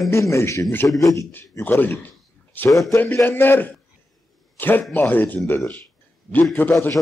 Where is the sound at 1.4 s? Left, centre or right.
Left.